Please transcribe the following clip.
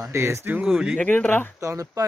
ടേസ്റ്റും കൂടി. എങ്ങനെയുണ്ടാ? തണുപ്പാ.